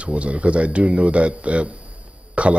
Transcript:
Towards it? Because I do know that